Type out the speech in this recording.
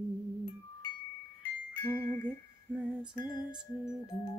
Forgiveness as we do.